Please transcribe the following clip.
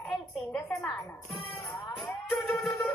El fin de semana.